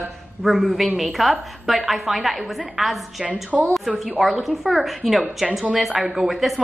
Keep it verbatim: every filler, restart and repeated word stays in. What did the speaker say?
Removing makeup, but I find that it wasn't as gentle. So if you are looking for, you know, gentleness, I would go with this one.